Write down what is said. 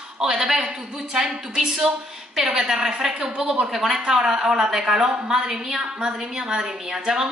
O que te pegues tus duchas en tu piso, pero que te refresque un poco, porque con estas olas de calor, madre mía, madre mía, madre mía. Ya vamos.